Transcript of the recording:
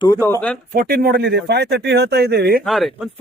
2000 14 ಮಾಡಲ್ ಇದೆ. 530 ಹೇಳ್ತಾ ಇದ್ದೇವೆ. ಹಾ ರೀ. ಒಂದು.